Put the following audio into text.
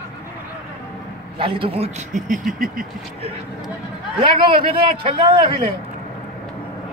Λαλεί του Πούκι. Ιάκωβο, πήγαινε ένα κελά, ρε φίλε.